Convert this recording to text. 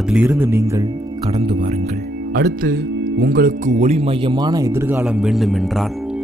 அதிலிருந்து நீங்கள் கடந்து வாருங்கள். அடுத்து, உங்களுக்கு ஒளிமயமான எதிர்காலம் வேண்டுமென்றால்